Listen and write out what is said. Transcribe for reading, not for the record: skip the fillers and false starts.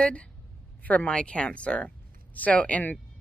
For my cancer. So in